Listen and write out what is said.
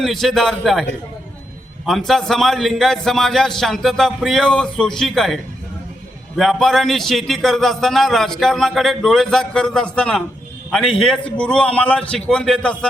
निषेधार्थ आहे. आमचा समाज लिंगायत समाज हा शांतताप्रिय व शोषिक आहे. व्यापार आणि शेती करत असताना, राजकारणाकडे डोळेझाक करत असताना आणि हेच गुरु आम्हाला शिकवण देत असताना.